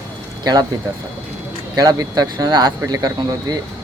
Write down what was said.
ಕೆಳಗೆ ಬಿದ್ದ ಸರ್. ಕೆಳಗೆ ಬಿದ್ದ ತಕ್ಷಣ ಹಾಸ್ಪಿಟ್ಲಿಗೆ ಕರ್ಕೊಂಡು ಹೋದ್ವಿ.